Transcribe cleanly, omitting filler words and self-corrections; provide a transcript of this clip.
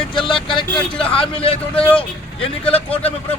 జిల్లా కలెక్టర్ ఇచ్చిన హామీలు ఏదైతే ఉన్నాయో ఎన్నికల కూటమి.